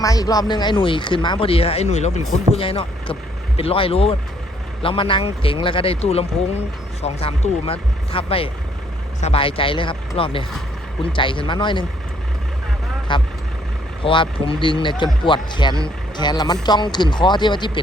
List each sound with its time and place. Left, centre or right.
0.0 s speech: centre
13.1 s speech: centre